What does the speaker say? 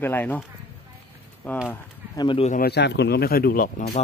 เป็นไรเนาะ ก็ให้มาดูธรรมชาติคนก็ไม่ค่อยดูหรอกเนาะ